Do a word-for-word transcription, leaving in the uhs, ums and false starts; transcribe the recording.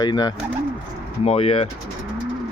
Kolejne moje.